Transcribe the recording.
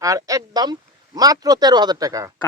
আর একদম মাত্র 13,000 টাকা।